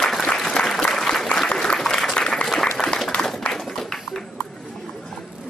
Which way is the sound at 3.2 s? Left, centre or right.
Left.